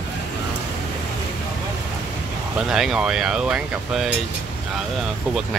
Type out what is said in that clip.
Mình có thể ngồi ở quán cà phê ở khu vực này.